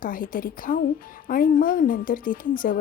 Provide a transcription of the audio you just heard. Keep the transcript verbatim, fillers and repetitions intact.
काहीतरी खाऊ आणि मग नंतर तिथून जवळ.